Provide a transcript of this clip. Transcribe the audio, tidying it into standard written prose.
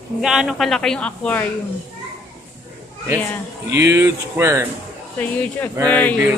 Gaano kalaki yung aquarium. It's a huge aquarium. It's a huge aquarium. Very.